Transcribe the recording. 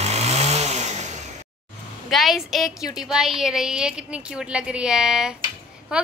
Guys एक cutie pie ये रही है, कितनी क्यूट लग रही है। हो।